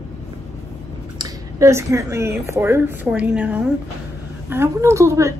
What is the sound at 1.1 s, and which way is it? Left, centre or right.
A woman's voice, centre.